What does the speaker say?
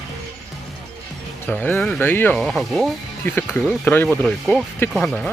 자, 얘는 레이어하고 디스크 드라이버 들어있고 스티커 하나.